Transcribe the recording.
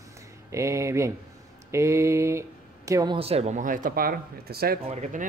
Bien, ¿qué vamos a hacer? Vamos a destapar este set. A ver qué tenemos.